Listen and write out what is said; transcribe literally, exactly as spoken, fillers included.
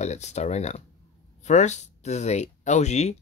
Let's start right now. First, this is a L G.